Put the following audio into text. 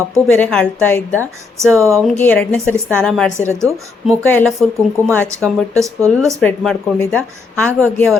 ಅಪ್ಪು ಬೇರೆ ಅಳ್ತಾ ಇದ್ದ. ಸೊ ಅವನಿಗೆ ಎರಡನೇ ಸರಿ ಸ್ನಾನ ಮಾಡಿಸಿರೋದು. ಮುಖ ಎಲ್ಲ ಫುಲ್ ಕುಂಕುಮ ಹಚ್ಕೊಂಬಿಟ್ಟು ಫುಲ್ಲು ಸ್ಪ್ರೆಡ್ ಮಾಡ್ಕೊಂಡಿದ್ದ. ಹಾಗಾಗಿ ಅವ್ರ.